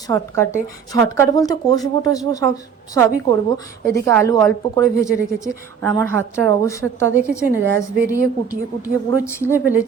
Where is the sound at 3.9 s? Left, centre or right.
Centre.